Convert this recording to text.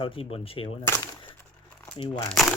ท่าที่บน shelf นะ ไม่ไหว